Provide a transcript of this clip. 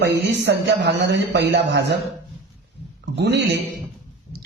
पहिली संख्या भागणार म्हणजे पहिला भाजक गुणिले.